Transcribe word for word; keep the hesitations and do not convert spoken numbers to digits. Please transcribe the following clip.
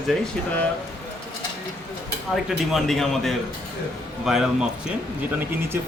যাই, সেটা আরেকটা ডিমান্ডিং আমাদের ভাইরাল মপ চেন, যেটা নাকি নিচে।